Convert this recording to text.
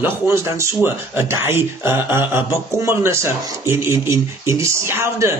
Lig ons dan so daai bekommernisse en dieselfde.